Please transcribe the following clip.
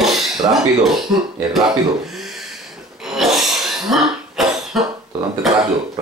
Rápido, es rápido. Totalmente rápido.